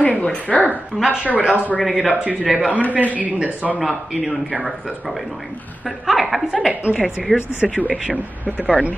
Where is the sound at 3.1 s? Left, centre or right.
Right.